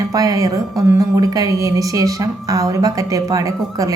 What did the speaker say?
പയർ ഒന്നും കൂടി കഴുകിയതിന് ശേഷം ആ ഒരു ബക്കറ്റേപ്പാടെ കുക്കറിലേക്ക്.